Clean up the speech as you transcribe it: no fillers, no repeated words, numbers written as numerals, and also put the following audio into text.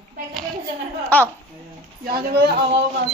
Al. Yani böyle alalım.